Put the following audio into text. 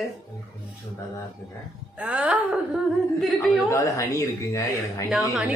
கொஞ்சம் தான் இருக்குங்க. திருப்பியும் ஹனி இருக்குங்க. எனக்கு ஹனி. நான் ஹனி.